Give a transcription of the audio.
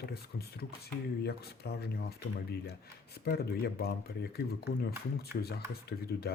З конструкцією, як у справжнього автомобіля. Спереду є бампер, який виконує функцію захисту від ударів.